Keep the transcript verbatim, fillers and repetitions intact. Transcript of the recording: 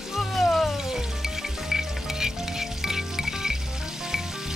Whoa!